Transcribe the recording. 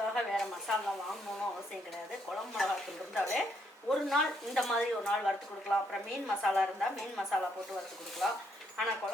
வேறு மசாலா வாங்கணும்னு அவசியம் கிடையாது. குழம்பு மிளகாத்தூள் இருந்தாலே ஒரு நாள் இந்த மாதிரி ஒரு நாள் வறுத்து கொடுக்கலாம். அப்புறம் மீன் மசாலா இருந்தால் மீன் மசாலா போட்டு வறுத்து கொடுக்கலாம். ஆனால் குழம்பு